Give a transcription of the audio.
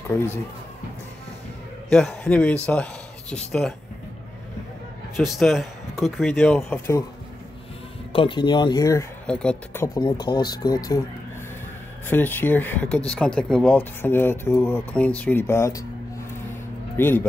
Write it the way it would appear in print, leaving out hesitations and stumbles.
Crazy. Yeah, anyways, just a quick video. I have to continue on here. I got a couple more calls to go to. Finish here. I got this contact me well to clean. It's really bad. Really bad.